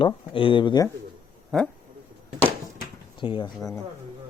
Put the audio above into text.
এই দিয়ে। হ্যাঁ, ঠিক আছে তাহলে।